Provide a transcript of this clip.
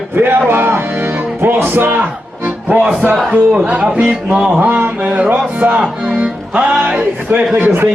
Перла, боса, боса тут, а під ногами роса. Ай, хто як не ґаздиня.